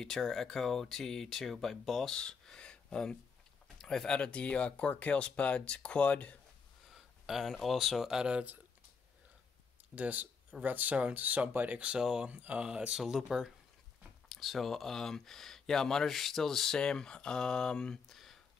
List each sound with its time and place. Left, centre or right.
0.0 s speech: centre
2.1 s a sound: centre
3.7 s speech: centre; by 6.3 s left
6.9 s a sound: centre
7.4 s speech: centre
8.1 s speech: centre
9.9 s speech: right
12.0 s speech: centre
12.3 s speech: right
12.5 s speech: right; by 18.1 s centre
18.1 s a sound: centre